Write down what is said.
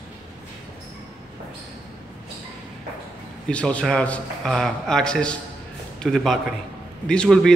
This also has access to the balcony. This will be